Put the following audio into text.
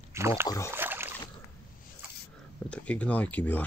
Mokro. I takie gnojki biorę.